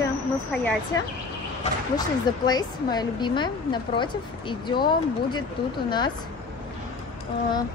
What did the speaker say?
Мы в Хаяте. Вышли в The Place, моя любимая, напротив. Идем, будет тут у нас.